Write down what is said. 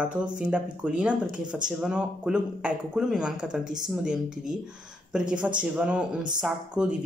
Fin da piccolina perché facevano quello, ecco, quello mi manca tantissimo di MTV, perché facevano un sacco di